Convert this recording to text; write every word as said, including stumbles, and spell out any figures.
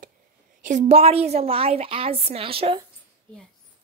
His body is alive as Smasher? Yes.